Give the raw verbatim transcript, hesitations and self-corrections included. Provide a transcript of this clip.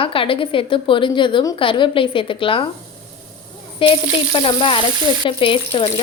கடுகு சேர்த்து பொரிஞ்சதும் கருவேப்பிலை சேர்த்துக்கலாம். சேர்த்துட்டு இப்போ நம்ம அரைச்சி வச்ச பேஸ்ட்டு வந்து.